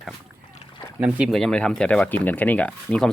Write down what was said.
ครับ น้ำจิ้มก็ยังไม่ได้ทำแต่ว่ากินกันแค่นี้ก็มีความ